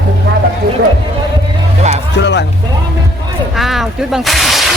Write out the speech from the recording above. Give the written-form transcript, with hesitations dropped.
ชุดละร้อย อ้าว จุดบั้งไฟ